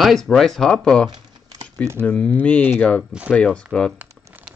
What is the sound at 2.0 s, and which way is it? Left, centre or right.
Speech, left.